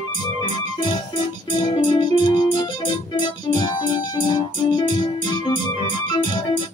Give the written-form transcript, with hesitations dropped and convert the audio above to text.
(no speech)